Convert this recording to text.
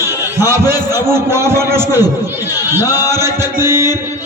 হাফেজ আবু কুহাফা নস্কর। নারায়ে তাকবীর।